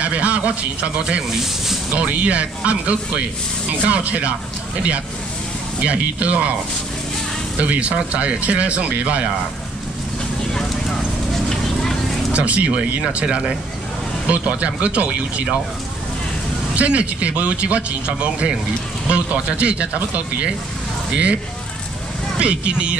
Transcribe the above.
袂哈，我钱全部退予你。5年以来，啊，毋过过，毋敢切啊，彼掠掠鱼刀吼，都袂啥知的，切来算袂歹啊。14岁囡仔切按呢，无大只，毋过做油脂咯。真的一块无油脂，我钱全部拢退予你。无大只，这只差不多伫咧8斤以。